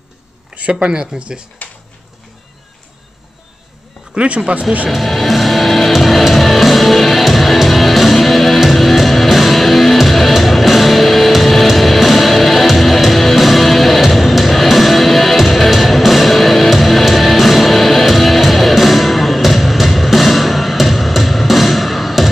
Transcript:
Все понятно здесь. Включим, послушаем.